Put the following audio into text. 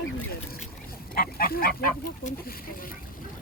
Let's go.